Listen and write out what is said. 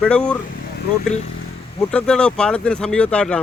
പിടവൂർ റോട്ടിൽ മുട്ടത്തടവ് പാലത്തിന് സമീപത്തായിട്ടാണ്.